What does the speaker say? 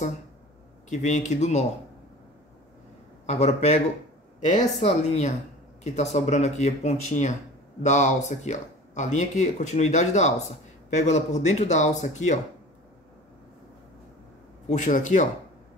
Que vem aqui do nó. Agora pego essa linha que tá sobrando aqui, a pontinha da alça aqui, ó. A linha aqui, a continuidade da alça. Pego ela por dentro da alça aqui, ó. Puxo ela aqui, ó.